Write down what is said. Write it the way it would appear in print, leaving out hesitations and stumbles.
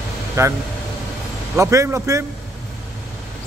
Dan lebih.